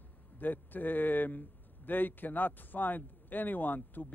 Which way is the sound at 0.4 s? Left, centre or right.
Left.